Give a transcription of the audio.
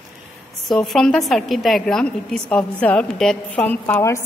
So from the circuit diagram, it is observed that from power